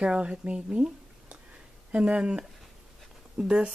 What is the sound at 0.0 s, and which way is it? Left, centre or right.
Speech, right.